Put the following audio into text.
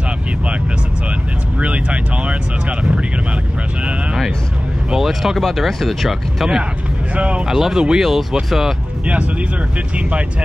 Top Keith black piston, so it's really tight tolerance, so it's got a pretty good amount of compression in it now. Nice. Well, let's talk about the rest of the truck. Tell me. So I love the wheels. What's Yeah, so these are 15 by 10.